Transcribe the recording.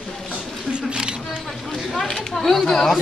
Бүгүнкү.